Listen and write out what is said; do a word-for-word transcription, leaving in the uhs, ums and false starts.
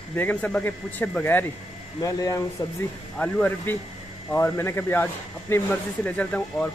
बेगम साहबा के पूछे बगैर ही मैं ले आया हूँ सब्ज़ी आलू अरबी, और मैंने कभी आज अपनी मर्ज़ी से ले चलता हूँ और।